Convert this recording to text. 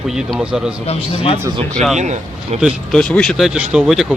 Поїдемо зараз звідси з України. Ми То есть вы считаете, что в этих